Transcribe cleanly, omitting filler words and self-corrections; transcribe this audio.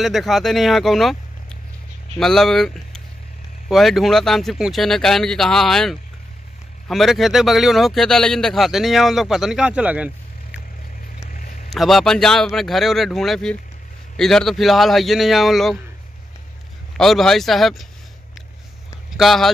दिखाते नहीं यहाँ कोनो, मतलब वही ढूंढा था हमसे पूछे न कहन कि कहाँ आए। हमारे खेते के बगली उन्हों खेत है, लेकिन दिखाते नहीं है उन लोग, पता नहीं कहाँ चला गए। अब अपन जहाँ अपने घरे उरे ढूंढे फिर, इधर तो फिलहाल है ही नहीं है उन लोग। और भाई साहब का हाल।